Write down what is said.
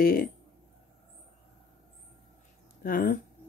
Tá?